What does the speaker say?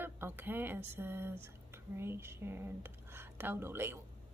Okay, it says create, share, download label.